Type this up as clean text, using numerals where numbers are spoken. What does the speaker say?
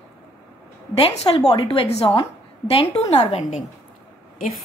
Then cell body to axon, then to nerve ending. If